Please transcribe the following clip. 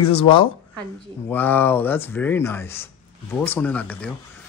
As well? ہاں جی۔ Wow, that's very nice. بہت سوہنے لگدے ہو۔